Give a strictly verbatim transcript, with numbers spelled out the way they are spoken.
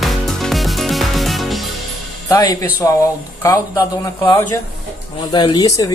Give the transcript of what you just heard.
Tá aí, pessoal, ó, o caldo da Dona Cláudia, uma delícia, viu?